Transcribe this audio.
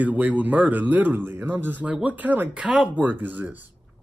Get away with murder, literally. And I'm just like, what kind of cop work is this?